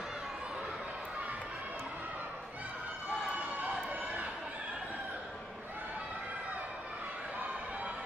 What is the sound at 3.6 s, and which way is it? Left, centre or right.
Run, right.